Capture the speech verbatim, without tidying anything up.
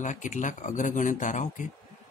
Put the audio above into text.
કેટલાક અગ્રગણ્ય તારાઓ કે.